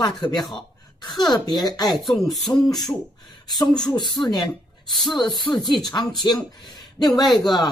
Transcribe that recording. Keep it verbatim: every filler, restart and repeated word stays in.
特别好，特别爱种松树，松树四年四四季常青。另外一个。